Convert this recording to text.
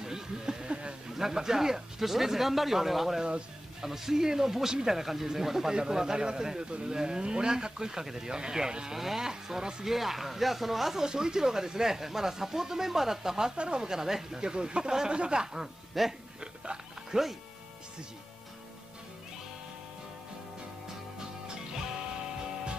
なんかじゃあ人知れず頑張るよ俺は。これ水泳の帽子みたいな感じですね、このパンダよくわかりませんね、それね。俺はかっこよくかけてるよ、福山ですけどね。そらすげえや。じゃあその麻生翔一郎がですね、まだサポートメンバーだったファーストアルバムからね、一曲聴いてもらいましょうか。ね。黒い羊。